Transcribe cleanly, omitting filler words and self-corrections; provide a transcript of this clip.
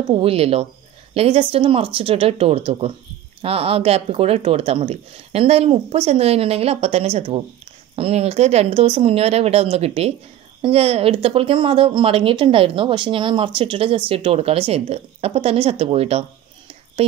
പോവില്ലല്ലോ. അല്ലെങ്കിൽ ജസ്റ്റ് ഒന്ന് മറിച്ചിട്ടിട്ട് ഇട്ട് കൊടുത്തു നോക്കും. ആ ഗ്യാപ്പിൽ കൂടെ ഇട്ട് കൊടുത്താൽ മതി. എന്തായാലും ഉപ്പ് ചെന്ന് കഴിഞ്ഞിട്ടുണ്ടെങ്കിൽ അപ്പം തന്നെ ചത്തുപോകും. നിങ്ങൾക്ക് 2 ദിവസം മുന്നേ വരെ ഇവിടെ ഒന്ന് കിട്ടി. എടുത്തപ്പോഴേക്കും അത് മടങ്ങിയിട്ടുണ്ടായിരുന്നു. പക്ഷേ ഞങ്ങൾ മറിച്ചിട്ടിട്ട് ജസ്റ്റ് ഇട്ട് കൊടുക്കുകയാണ് ചെയ്തത്. അപ്പം തന്നെ ചത്തുപോയിട്ടോ. അപ്പോൾ.